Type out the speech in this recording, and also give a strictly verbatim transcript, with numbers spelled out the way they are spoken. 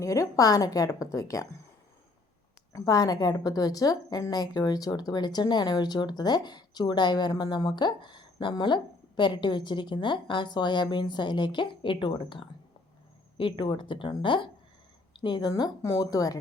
ഇനി ഒരു പാനൊക്കെ അടുപ്പത്ത് വയ്ക്കാം. പാനൊക്കെ അടുപ്പത്ത് വെച്ച് എണ്ണയൊക്കെ ഒഴിച്ച് കൊടുത്ത്, വെളിച്ചെണ്ണയാണ് ഒഴിച്ച് കൊടുത്തത്. ചൂടായി വരുമ്പം നമുക്ക് നമ്മൾ പുരട്ടി വെച്ചിരിക്കുന്ന ആ സോയാബീൻസ് അതിലേക്ക് ഇട്ട് കൊടുക്കാം. ഇട്ട് കൊടുത്തിട്ടുണ്ട്. ഇനി ഇതൊന്ന് മൂത്ത് വരട്ടെ.